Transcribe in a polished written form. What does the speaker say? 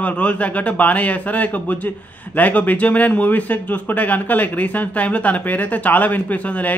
Roles తగ్గట్టు బాగానే చేస్తారు. లైక్ బిజు మీనన్ మూవీస్ చూసుకుంటే కనుక లైక్ రీసెంట్ టైంలో తన పేరైతే చాలా వినిపిస్తుంది.